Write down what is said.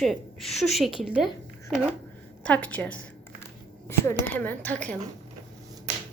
Şu şekilde şunu takacağız. Şöyle hemen takalım.